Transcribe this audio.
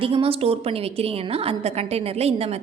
அதிகமாக ஸ்டோர் பண்ணி வைக்கிறீங்கன்னா அந்த கண்டெய்னரில் இந்த